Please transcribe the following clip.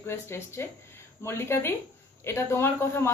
Request এসছে, মল্লিকাদি এটা তোমার কথা।